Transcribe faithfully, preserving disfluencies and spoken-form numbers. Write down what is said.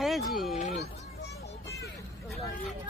해야지.